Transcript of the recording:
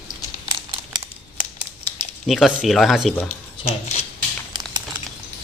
นี่ก็ 450เหรอ ใช่